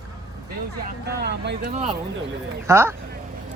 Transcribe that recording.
दिवशी अख्खा मैदान हलवून ठेवले. हा.